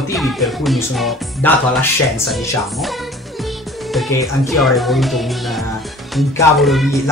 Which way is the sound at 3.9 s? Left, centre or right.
Centre.